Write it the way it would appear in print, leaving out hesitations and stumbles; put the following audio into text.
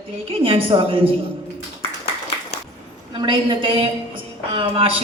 ലേക്ക് ഞാൻ സ്വാഗതം ചെയ്യുന്നു. നമ്മുടെ ഇന്നത്തെ വാർഷിക.